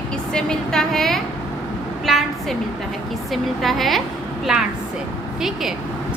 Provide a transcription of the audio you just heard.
किससे मिलता है? प्लांट से मिलता है। किससे मिलता है? प्लांट से, ठीक है।